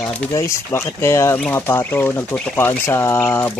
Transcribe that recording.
Sabi guys, bakit kaya mga pato nagtutukaan sa